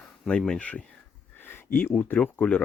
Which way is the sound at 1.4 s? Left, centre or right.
Left.